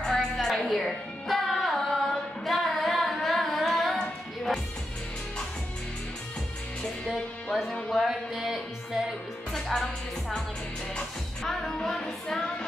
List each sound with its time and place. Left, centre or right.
0.1 s a sound: centre
0.7 s music: centre
7.7 s a sound: centre
8.1 s music: centre
9.5 s music: centre
11.0 s music: centre